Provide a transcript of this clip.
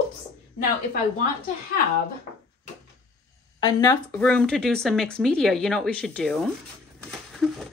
Oops. Now, if I want to have enough room to do some mixed media, you know what we should do?